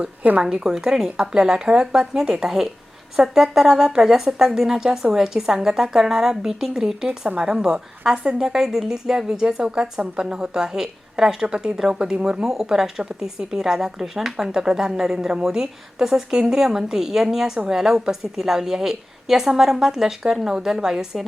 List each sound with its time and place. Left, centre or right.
0.2 s a woman's voice: right
0.5 s speech: centre